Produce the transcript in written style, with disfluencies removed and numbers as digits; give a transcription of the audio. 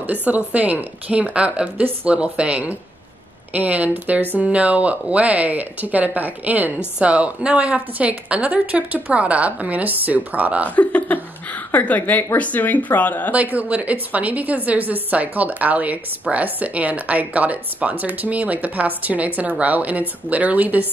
This little thing came out of this little thing and there's no way to get it back in. So now I have to take another trip to Prada. I'm gonna sue Prada. Or clickbait, we're suing Prada. Like, it's funny because there's this site called AliExpress and I got it sponsored to me like the past 2 nights in a row, and it's literally the